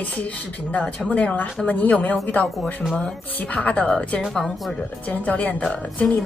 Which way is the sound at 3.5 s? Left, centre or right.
Left.